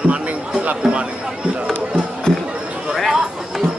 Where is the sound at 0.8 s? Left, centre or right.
Right.